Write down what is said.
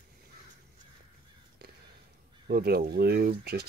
A little bit of lube just